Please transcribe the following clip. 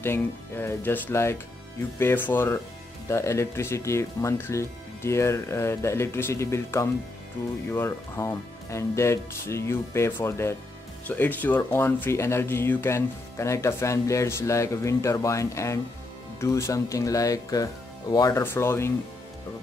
Thing just like you pay for the electricity monthly, there the electricity bill come to your home and that you pay for that. So it's your own free energy. You can connect a fan blades like a wind turbine and do something like water flowing.